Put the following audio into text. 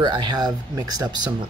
I have mixed up some